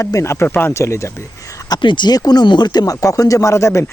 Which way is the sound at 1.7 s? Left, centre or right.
Left.